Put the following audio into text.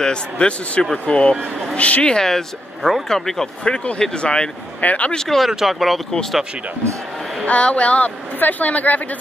This is super cool. She has her own company called Critical Hit Design, and I'm just gonna let her talk about all the cool stuff she does. Well, professionally I'm a graphic designer.